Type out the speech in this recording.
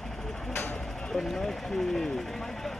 Nike.